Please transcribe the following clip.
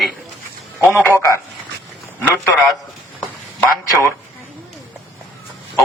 কোনো প্রকার লুটতরাজ, ভাঙচুর।